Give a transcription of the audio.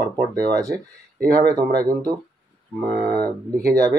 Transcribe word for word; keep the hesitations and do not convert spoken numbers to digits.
পরপর দেওয়া আছে। এইভাবে তোমরা কিন্তু লিখে যাবে।